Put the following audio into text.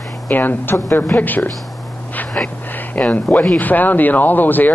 and took their pictures. And what he found in all those